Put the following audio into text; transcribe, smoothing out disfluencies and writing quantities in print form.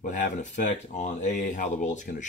would have an effect on A, how the bullet's going to